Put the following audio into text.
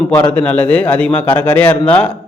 போடுறது நல்லது. அதிகமாக கரைக்கரையாக இருந்தால்.